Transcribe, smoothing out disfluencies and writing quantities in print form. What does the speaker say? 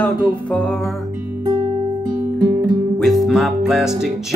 I'll go far with my plastic.